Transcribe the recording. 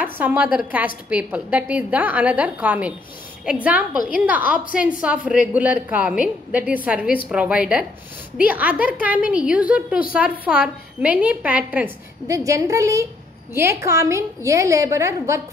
Some other caste people. That is the another Kamin. Example, in the absence of regular Kamin, that is service provider, the other Kamin used to serve for many patrons. They generally a Kamin, a laborer work.